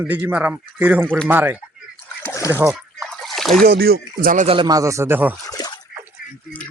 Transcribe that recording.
ডিগি মারাম কিরকম করে মারে দেখো। এই যে ওদিকে জালে জালে মাছ আছে দেখো।